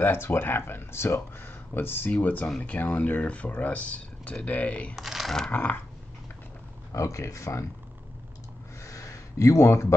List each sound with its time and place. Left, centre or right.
0.0 s speech: left
4.9 s speech: centre
5.5 s speech: left
6.9 s speech: left
8.8 s a sound: left